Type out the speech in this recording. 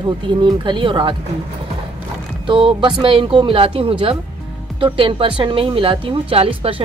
होती है नीम खली और राख भी। तो बस मैं इनको मिलाती हूँ जब तो 10% में ही मिलाती हूँ, 40%